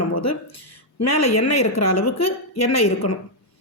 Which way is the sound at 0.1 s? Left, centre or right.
Left.